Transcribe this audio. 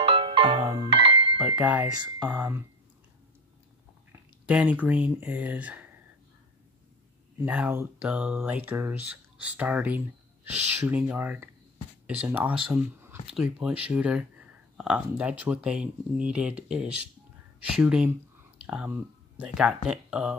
But guys, Danny Green is now the Lakers starting shooting guard. Is an awesome three-point shooter. That's what they needed, is shooting. They got